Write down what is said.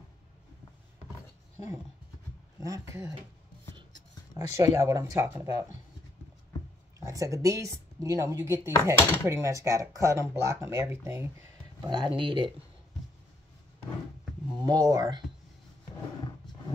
Not good. I'll show y'all what I'm talking about. Like I said, these, you know, when you get these hats, you pretty much got to cut them, block them, everything. But I needed more.